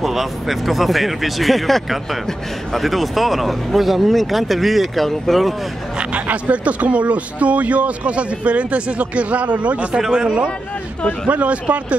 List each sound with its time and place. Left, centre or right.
0.0 s speech: centre
6.2 s speech: right